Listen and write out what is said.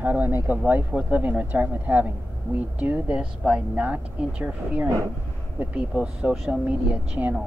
How do I make a life worth living, retirement worth having? We do this by not interfering with people's social media channels.